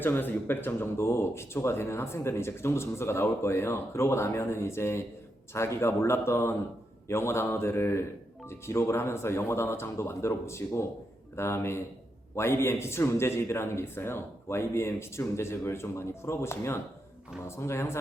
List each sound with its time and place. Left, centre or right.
0.0 s speech: left